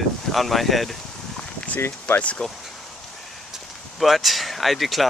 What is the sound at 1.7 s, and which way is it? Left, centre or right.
Speech, left.